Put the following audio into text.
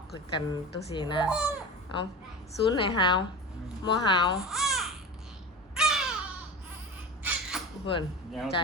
กันจังซี่นะ เอาศูนย์ให้หาว บ่หาว เพิ่น ยัง